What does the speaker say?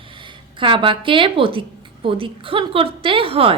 কাবাকে প্রদক্ষিণ করতে হয়।